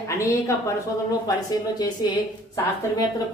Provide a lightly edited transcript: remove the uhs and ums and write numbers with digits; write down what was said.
అనేక పరిశోధనలు పరిశీలనలు చేసి శాస్త్రవేత్తలు.